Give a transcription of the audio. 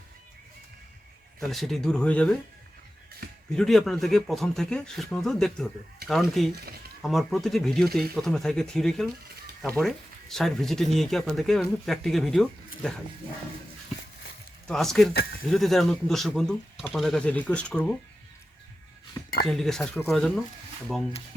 তাহলে সেটি দূর হয়ে যাবে। ভিডিওটি আপনাদেরকে প্রথম থেকে শেষ পর্যন্ত দেখতে হবে, কারণ কি আমার প্রতিটি ভিডিওতেই প্রথমে থাকে থিওরিক্যাল, তারপরে সাইট ভিজিটে নিয়ে গিয়ে আপনাদেরকে আমি প্র্যাকটিক্যাল ভিডিও দেখাই। তো আজকের ভিডিওতে যারা নতুন দর্শক বন্ধু, আপনাদের কাছে রিকোয়েস্ট করব চ্যানেলটিকে সাবস্ক্রাইব করার জন্য এবং